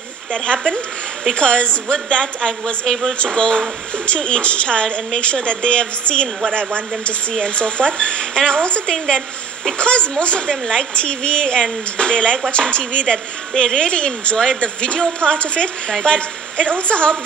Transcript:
That happened because with that I was able to go to each child and make sure that they have seen what I want them to see and so forth. And I also think that because most of them like TV and they like watching TV, that they really enjoyed the video part of it. But it also helped.